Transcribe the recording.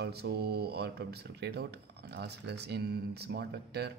Also all properties are grayed out, and as well as in SmartVector.